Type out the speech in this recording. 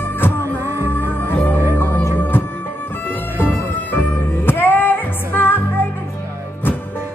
Call my own. Yes, my baby.